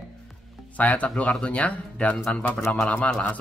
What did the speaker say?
Saya cap dulu kartunya dan tanpa berlama-lama langsung.